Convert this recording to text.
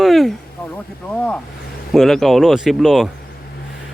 ย 9 โล 10 โล มื้อละ 9 โล 10 โล